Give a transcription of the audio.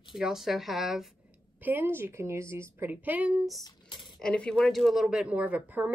We also have pins. You can use these pretty pins. And if you want to do a little bit more of a permanent